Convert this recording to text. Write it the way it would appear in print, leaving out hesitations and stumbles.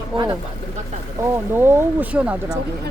바닷가 들어갔다. 너무 시원하더라고.